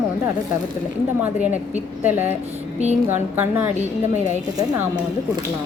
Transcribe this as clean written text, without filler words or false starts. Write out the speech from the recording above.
வந்து அதை தவிர்த்துடணும். இந்த மாதிரியான பித்தளை, பீங்கான், கண்ணாடி இந்த மாதிரி ஐட்டத்தை நாம் வந்து கொடுக்கலாம்.